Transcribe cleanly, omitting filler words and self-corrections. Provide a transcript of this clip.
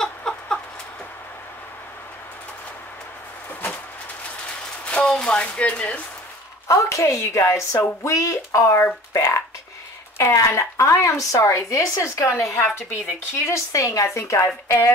Oh my goodness. Okay, you guys, so we are back. And I am sorry, this is going to have to be the cutest thing I think I've